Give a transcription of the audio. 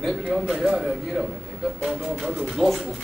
Ne bi li onda ja reagirao na njega, pa onda on valjda u dosluhu.